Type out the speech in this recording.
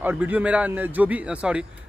और वीडियो मेरा जो भी सॉरी।